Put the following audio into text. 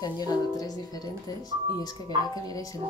Que han llegado tres diferentes y es que quería que vierais el